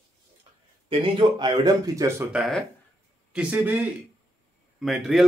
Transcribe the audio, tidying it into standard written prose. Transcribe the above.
यानी जो आयोडम फीचर्स होता है, किसी भी मटेरियल।